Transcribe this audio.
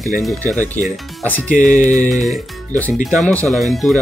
Que la industria requiere. Así que los invitamos a la aventura.